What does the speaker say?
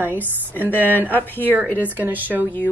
Nice. And then up here, it is going to show you